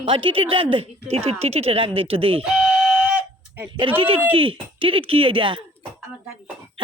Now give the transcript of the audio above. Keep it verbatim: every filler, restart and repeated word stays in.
ও টিটিট রাখ দে, টিটিট টিটিটে রাখ দে একটু দেই। এটা টিটিট কি? টিটিট কি এটা? আমার দাদি।